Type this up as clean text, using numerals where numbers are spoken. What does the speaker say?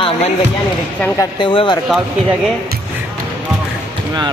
अमन भैया निरीक्षण करते हुए वर्कआउट की जगह।